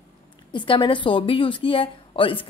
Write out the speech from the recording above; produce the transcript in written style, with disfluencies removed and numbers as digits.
इसका मैंने सोप भी यूज़ किया है और इसकी।